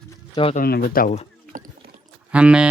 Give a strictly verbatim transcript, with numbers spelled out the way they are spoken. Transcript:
તો તમને બતાવું. અમે.